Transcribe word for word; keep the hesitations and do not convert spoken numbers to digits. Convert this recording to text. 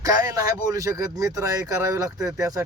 काय नाही बोलू शकत, मित्र आहे, करावे लागतं त्यासाठी.